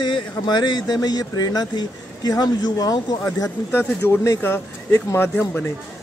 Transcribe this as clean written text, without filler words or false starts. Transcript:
हमारे हृदय में ये प्रेरणा थी कि हम युवाओं को आध्यात्मिकता से जोड़ने का एक माध्यम बने।